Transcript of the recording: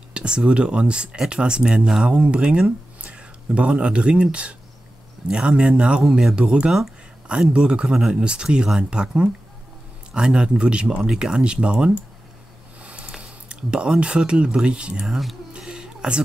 Das würde uns etwas mehr Nahrung bringen. Wir brauchen auch dringend, ja, mehr Nahrung, mehr Bürger. Einen Bürger können wir in der Industrie reinpacken. Einheiten würde ich im Augenblick gar nicht bauen. Bauernviertel bricht, ja. Also